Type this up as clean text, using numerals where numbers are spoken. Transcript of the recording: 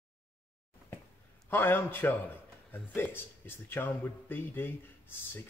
Hi, I'm Charlie, and this is the Charnwood BD6.